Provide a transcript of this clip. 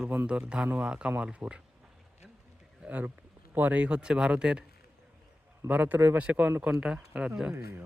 বন্দর, ধানুয়া, কামালপুর। আর পরেই হচ্ছে ভারতের ওই পাশে কোনটা রাজ্য?